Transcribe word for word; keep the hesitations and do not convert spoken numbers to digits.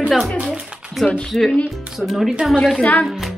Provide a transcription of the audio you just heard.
そう、じゅう、そう、のり玉だけど。